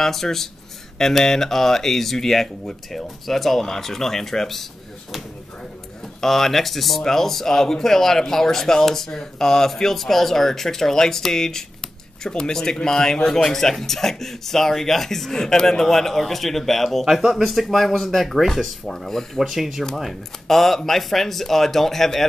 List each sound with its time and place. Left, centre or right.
0.0 s speech: centre
6.2 s speech: centre
17.0 s speech: centre
19.4 s speech: centre